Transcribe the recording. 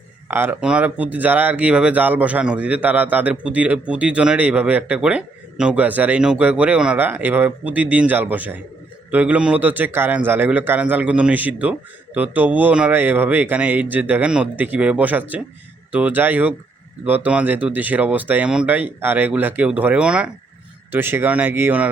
আর ওনারা যারা আর কি এইভাবে জাল বসায় নদীতে, তারা তাদের প্রতিজনেরই এইভাবে একটা করে নৌকা আছে। আর এই নৌকায় করে ওনারা এভাবে প্রতিদিন জাল বসায়। তো এগুলো মূলত হচ্ছে কারেন্ট জাল, এগুলো কারেন্ট জাল কিন্তু নিষিদ্ধ। তো তবুও ওনারা এভাবে এখানে এই যে দেখেন নদীতে কীভাবে বসাচ্ছে। তো যাই হোক, বর্তমান যেহেতু দেশের অবস্থা এমনটাই, আর এগুলা কেউ ধরেও না, তো সে কারণে আর কি ওনারা।